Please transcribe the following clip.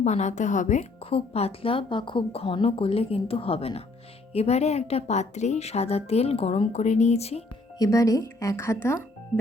বানাতে হবে, খুব পাতলা বা খুব ঘন করলে কিন্তু হবে না। এবারে একটা পাত্রে সাদা তেল গরম করে নিয়েছি। এবারে এক হাতা।